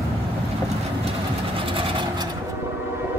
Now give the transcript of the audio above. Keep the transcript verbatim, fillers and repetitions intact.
(no speech)